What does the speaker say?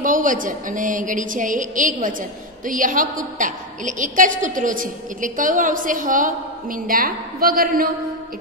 બહુવચન અને ઘડી છે એ એક વચન. તો યહ કુત્તા એટલે એક જ કૂતરો છે, એટલે કયો આવશે? હ, મીંડા વગરનો.